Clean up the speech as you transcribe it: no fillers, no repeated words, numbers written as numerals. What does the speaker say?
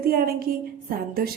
ആണെങ്കിൽ സന്തോഷം.